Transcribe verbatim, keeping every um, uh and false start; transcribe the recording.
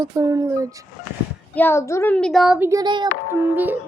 Ya durun, bir daha bir görev yaptım. Bir.